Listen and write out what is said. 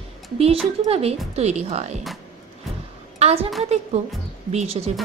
বীর্য কিভাবে তৈরি হয়? আজ আমরা দেখব বীর্য যেভাবে।